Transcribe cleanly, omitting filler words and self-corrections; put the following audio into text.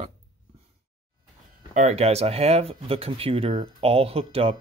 All right, guys, I have the computer all hooked up.